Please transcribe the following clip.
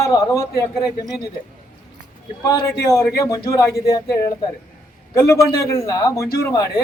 60 ಎಕರೆ ಜಮೀನಿದೆ, ತಿಪ್ಪಾರೆಡ್ಡಿ ಅವರಿಗೆ ಮಂಜೂರಾಗಿದೆ ಅಂತ ಹೇಳ್ತಾರೆ. ಕಲ್ಲು ಬಂಡೆಗಳನ್ನ ಮಂಜೂರು ಮಾಡಿ.